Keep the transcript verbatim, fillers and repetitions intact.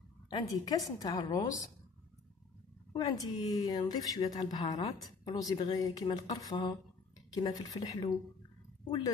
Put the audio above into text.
عندي كاس نتاع الروز، وعندي نضيف شوية تاع البهارات. الروز يبغي كيما القرفه، كيما فلفل حلو.